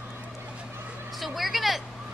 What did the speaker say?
So we're gonna